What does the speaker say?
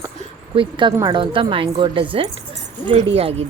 ಕ್ವಿಕ್ಕಾಗಿ ಮಾಡುವಂಥ mango dessert ರೆಡಿಯಾಗಿದೆ.